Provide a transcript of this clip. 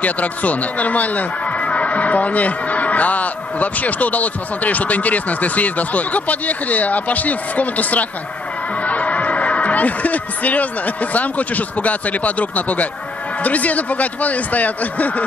Аттракционы? Нормально. Вполне. А вообще, что удалось посмотреть, что-то интересное здесь есть, достойно? Только подъехали, а пошли в комнату страха. Серьезно? Сам хочешь испугаться или подруг напугать? Друзей напугать, вон они стоят.